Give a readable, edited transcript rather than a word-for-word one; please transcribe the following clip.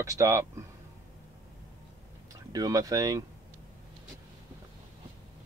Stop, doing my thing.